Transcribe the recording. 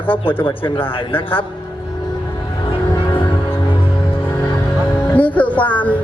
ครอบครัวจังหวัดเชียงรายนะครับ นี่คือความ